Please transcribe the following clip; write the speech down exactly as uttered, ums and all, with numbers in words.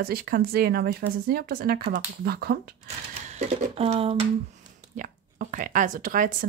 Also ich kann es sehen, aber ich weiß jetzt nicht, ob das in der Kamera rüberkommt. Ähm, ja, okay. Also dreizehn.